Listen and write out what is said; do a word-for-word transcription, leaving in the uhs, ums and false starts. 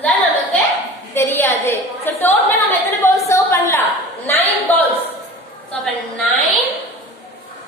தான் நமக்கு தெரியாது. சோ டோட்டலா நம்ம எத்தனை பவுல்ஸ் சர்வ் பண்ணலாம்? Nine bowls. So அப்ப நைன்.